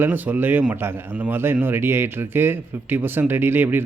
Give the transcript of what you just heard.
சொல்லவே மாட்டாங்க. அந்த மாதிரி தான் இன்னும் ரெடி ஆகிட்டுருக்கு. 50% ரெடியிலே எப்படி.